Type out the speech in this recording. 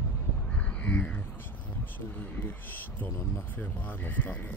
And it looks absolutely stunning, that view. I love that little